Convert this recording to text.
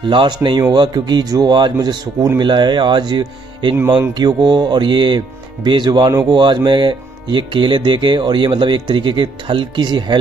Last नहीं होगा, क्योंकि जो आज मुझे सुकून मिला है आज इन मंकियों को और ये बेजुबानों को आज मैं ये केले दे के और ये मतलब एक तरीके के हल्की सी।